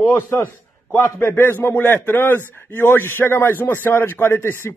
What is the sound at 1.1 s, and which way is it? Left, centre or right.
A man's voice, left.